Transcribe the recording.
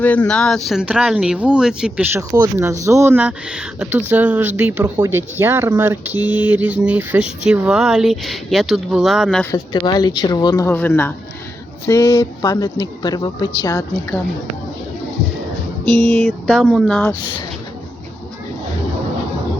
На центральній вулиці, пішохідна зона. Тут завжди проходять ярмарки, різні фестивалі. Я тут була на фестивалі червоного вина. Це пам'ятник первопечатникам. І там у нас.